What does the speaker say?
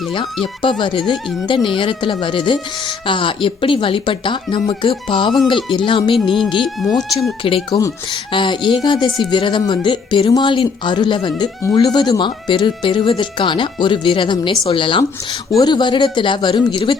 இல்லையா? எப்போ வருது, எந்த நேரத்தில் வருது, எப்படி வழிபட்டால் நமக்கு பாவங்கள் எல்லாமே நீங்கி மோட்சம் கிடைக்கும். ஏகாதசி விரதம் வந்து பெருமாளின் அருளை வந்து முழுவதுமாக பெறுவதற்கான ஒரு விரதம்னே சொல்லலாம். ஒரு வருடத்தில் வரும்.